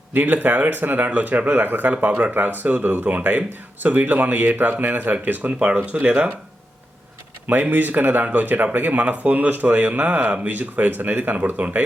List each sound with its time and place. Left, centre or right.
0.1 s speech: right
5.5 s speech: right
7.4 s speech: right